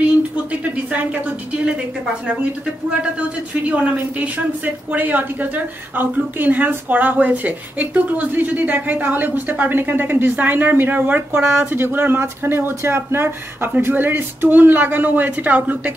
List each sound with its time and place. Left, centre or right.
3.2 s a woman's voice: centre